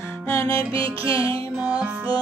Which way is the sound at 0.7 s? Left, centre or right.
Right.